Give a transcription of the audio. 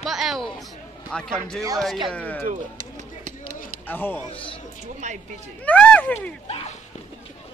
What else? I can do a horse. No!